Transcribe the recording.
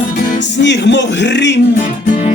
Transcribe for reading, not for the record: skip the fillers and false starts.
Сніг, мов грім.